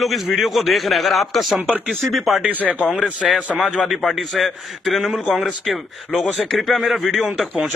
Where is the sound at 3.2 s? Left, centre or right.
Centre.